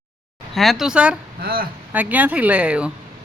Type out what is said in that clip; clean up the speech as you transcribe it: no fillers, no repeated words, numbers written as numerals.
હે તુષાર? હા. આ ક્યાંથી લઈ આવ્યો?